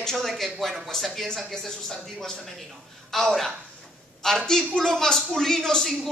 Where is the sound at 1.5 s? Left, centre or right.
Centre.